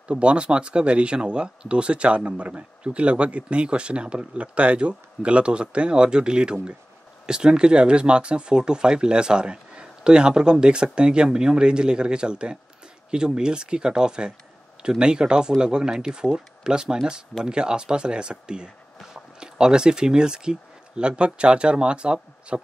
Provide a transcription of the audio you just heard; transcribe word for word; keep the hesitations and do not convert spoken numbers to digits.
तो bonus marks का variation होगा दो से चार नंबर में, क्योंकि लगभग इतने ही क्वेश्चन यहाँ पर लगता है जो गलत हो सकते हैं और जो डिलीट होंगे। स्टूडेंट के जो एवरेज मार्क्स हैं four to five less आ रहे हैं। तो यहाँ पर को हम देख सकते हैं कि हम मिनिमम रेंज लेकर के चलते हैं कि जो मेल्स की कट ऑफ है, जो नई कट ऑफ, वो लगभग ninety four plus minus one के आसपास रह सकती है। और वैसे फीमेल्स की लगभग चार चार मार्क्स आप सब।